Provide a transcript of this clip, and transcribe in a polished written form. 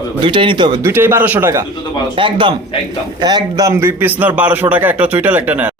দুইটাই নিতে হবে, দুইটাই 1200 টাকা। দুটো তো 1200। একদম। একদম। একদম দুই পিস নর 1200 টাকা, একটা চুইটাল একটা নেয়।